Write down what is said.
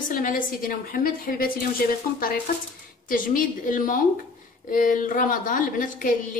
وسلم على سيدنا محمد. حبيباتي اليوم جايبه لكم طريقه تجميد ال mangue لرمضان. البنات كاين اللي.